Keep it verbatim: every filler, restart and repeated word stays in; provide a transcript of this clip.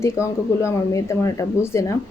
অঙ্কগুলো আমার মেয়ে তেমন একটা বুঝতে না।